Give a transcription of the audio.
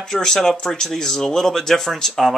Adapter setup for each of these is a little bit different.